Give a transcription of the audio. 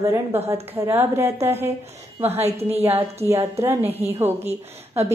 बहुत खराब रहता है, वहाँ इतनी याद की यात्रा नहीं होगी। अभी।